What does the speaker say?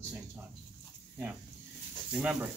The same time. Now, remember,